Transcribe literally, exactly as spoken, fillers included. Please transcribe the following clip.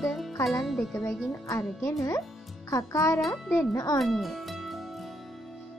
කලන් දෙක බැගින් අරගෙන කකාරා දෙන්න ඕනේ.